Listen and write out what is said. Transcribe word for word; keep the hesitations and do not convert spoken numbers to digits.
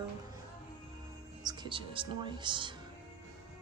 This kitchen is nice.